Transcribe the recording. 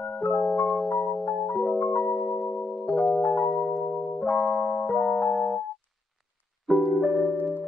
(no speech)